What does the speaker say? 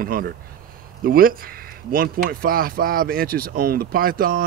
100. The width, 1.55 inches on the Python.